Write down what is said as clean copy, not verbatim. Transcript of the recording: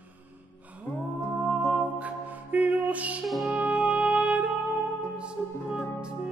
Hark, your shadows.